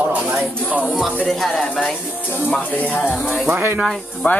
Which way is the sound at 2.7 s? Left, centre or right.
Left.